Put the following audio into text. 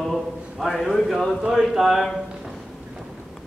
Alright, here we go. Story time.